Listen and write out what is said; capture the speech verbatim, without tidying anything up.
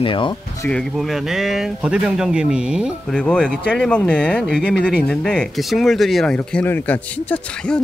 네요. 지금 여기 보면은 거대병정개미, 그리고 여기 젤리 먹는 일개미들이 있는데, 이렇게 식물들이랑 이렇게 해놓으니까 진짜 자연.